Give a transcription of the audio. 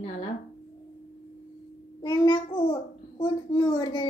అలా. మేము నాకు కూర్చుని.